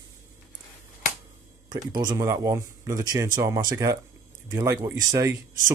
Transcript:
Pretty buzzing with that one. Another Chainsaw Massacre. If you like what you see,